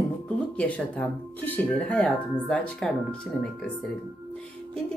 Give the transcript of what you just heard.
Mutluluk yaşatan kişileri hayatımızdan çıkarmamak için emek gösterelim.